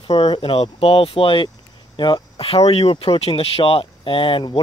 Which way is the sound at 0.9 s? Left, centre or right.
Left.